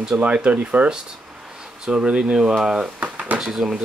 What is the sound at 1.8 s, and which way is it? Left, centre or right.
Speech, right.